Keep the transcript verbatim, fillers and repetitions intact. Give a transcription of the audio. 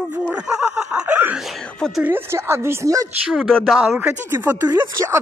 По-турецки объяснять чудо, да. Вы хотите по-турецки?